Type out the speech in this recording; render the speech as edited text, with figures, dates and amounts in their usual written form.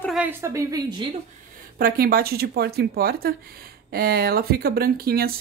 R$ 4 tá bem vendido pra quem bate de porta em porta. Ela fica branquinha assim.